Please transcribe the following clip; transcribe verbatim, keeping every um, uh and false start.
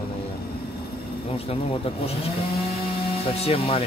наверное. Потому что, ну, вот окошечко совсем маленькое.